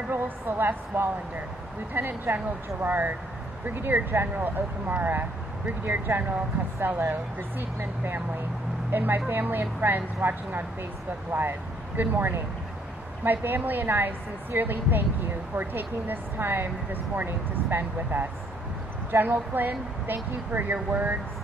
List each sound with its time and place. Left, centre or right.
0.1 s a woman's voice: right